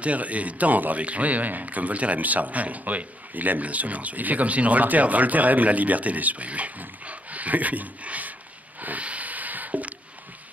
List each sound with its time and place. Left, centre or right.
0.0 s speech: right
1.0 s speech: right
7.1 s dog: right
9.0 s a sound: right